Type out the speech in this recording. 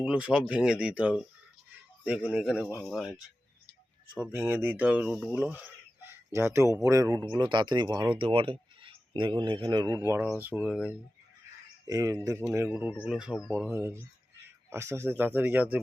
সব ভেঙে দিতে হবে। দেখুন এখানে ভাঙা আছে, সব ভেঙে দিতে হবে রুটগুলো, যাতে ওপরে রুটগুলো তাড়াতাড়ি বার হতে পারে। দেখুন এখানে রুট বাড়ানো শুরু হয়ে গেছে। এই দেখুন এই রুটগুলো সব বড় হয়ে গেছে। আস্তে আস্তে তাড়াতাড়ি যাতে।